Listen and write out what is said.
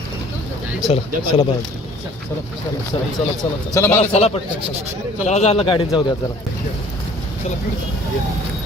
चला चला बाबा, चला चला चला चला चला चला चला पटकन चला चला, झालं, गाडीत जाऊ द्या, चला. चला.